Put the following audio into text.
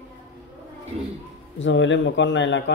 Rồi lên một con này là con.